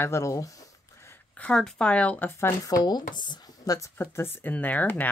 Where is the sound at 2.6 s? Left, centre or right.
Left.